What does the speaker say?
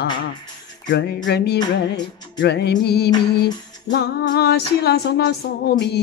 瑞瑞咪瑞瑞咪咪，拉西拉嗦拉嗦咪。